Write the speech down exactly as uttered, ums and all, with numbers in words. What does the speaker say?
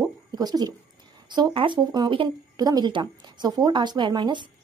equals to zero. So as four, uh, we can do the middle term. So four r square minus.